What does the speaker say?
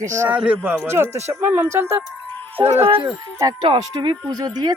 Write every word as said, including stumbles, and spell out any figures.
আরে বাবা। যত সব মামাম চল তো। একটা অষ্টমী পুজো দিয়ে।